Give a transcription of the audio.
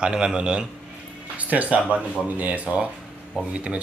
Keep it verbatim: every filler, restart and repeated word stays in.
가능하면은 스트레스 안 받는 범위 내에서 먹이기 때문에.